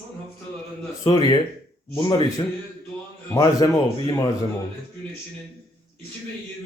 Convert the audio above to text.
Suriye bunlar için malzeme oldu, iyi malzeme oldu.